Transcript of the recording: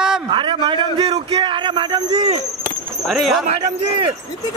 अरे मैडम जी रुकिए, अरे मैडम जी, अरे यार मैडम जी।